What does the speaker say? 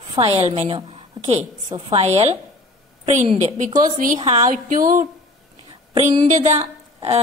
File menu. Okay, so file, print, because we have to print the